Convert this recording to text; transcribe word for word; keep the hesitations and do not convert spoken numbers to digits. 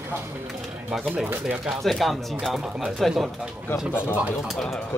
唔係咁你你有加，即係加五千加咁咪即係都係五千八。係咯係咯。